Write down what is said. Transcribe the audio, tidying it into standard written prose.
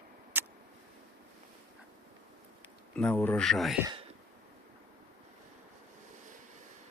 На урожай.